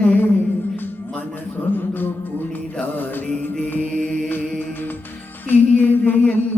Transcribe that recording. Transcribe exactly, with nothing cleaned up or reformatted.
ಮನಸೊಂದು ಕುಣಿದಾಡಿದೆ ಈ ಎದೆಯಲ್ಲಿ.